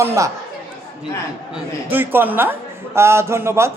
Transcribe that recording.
কন্যা, দুই কন্যা। ধন্যবাদ।